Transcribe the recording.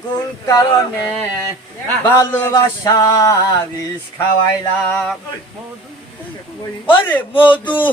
কোন কারণে ভালোবাসা বিষ খাওয়াইলাম? ওরে মধু।